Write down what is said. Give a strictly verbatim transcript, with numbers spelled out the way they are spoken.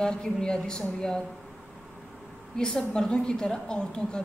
की बुनियादी सहूलियात, ये सब मर्दों की तरह औरतों का।